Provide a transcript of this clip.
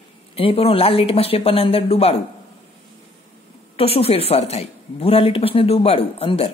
એની પર હું લાલ લિટમસ પેપરને અંદર ડુબાડું તો શું ફેરફાર થાય? ભૂરા લિટમસને ડુબાડું અંદર.